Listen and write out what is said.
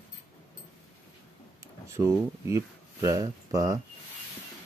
சு இ பிர ப.